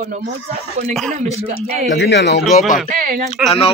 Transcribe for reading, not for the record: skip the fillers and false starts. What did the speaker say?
Mkono moja, mkono ingine ameshika. Lakini anaogopa. Nani?